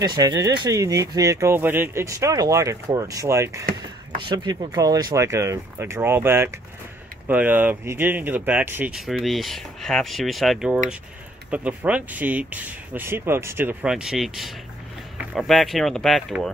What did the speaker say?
I said, it is a unique vehicle, but it's got a lot of quirks. Like, some people call this like a drawback, but you get into the back seats through these half suicide doors, but the front seats, the seatbelts to the front seats, are back here on the back door.